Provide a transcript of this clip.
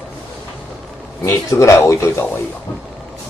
3つぐらい置いといた方がいいよ。